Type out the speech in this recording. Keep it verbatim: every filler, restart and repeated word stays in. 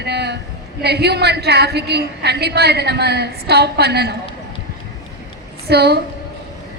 இந்த human trafficking கண்டிப்பாக இதை நம்ம ஸ்டாப் பண்ணணும். ஸோ.